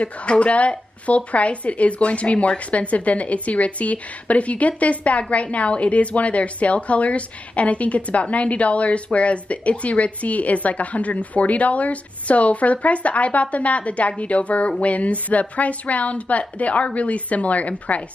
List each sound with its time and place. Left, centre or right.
0.0 s a woman's voice: left